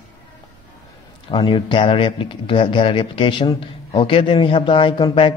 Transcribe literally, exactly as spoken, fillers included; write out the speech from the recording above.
on your gallery applic gallery application. Okay, then we have the icon pack.